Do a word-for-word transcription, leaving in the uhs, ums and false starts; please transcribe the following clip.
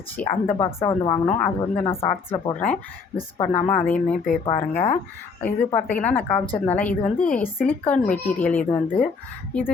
அந்த பாக்ஸ் தான் வந்து வாங்கினோம். அது வந்து நான் ஷார்ட்ஸில் போடுறேன், மிஸ் பண்ணாமல் அதையுமே போய் பாருங்கள். இது பார்த்தீங்கன்னா நான் காமிச்சிருந்தால இது வந்து சிலிக்கான் மெட்டீரியல். இது வந்து இது.